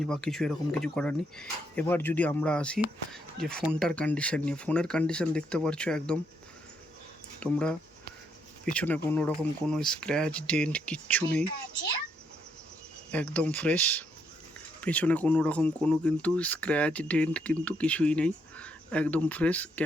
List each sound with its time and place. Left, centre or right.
0.0 s speech: centre
7.3 s speech: centre
13.1 s speech: centre